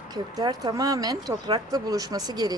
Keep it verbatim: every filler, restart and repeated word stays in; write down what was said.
Kökler tamamen toprakla buluşması gerekiyor.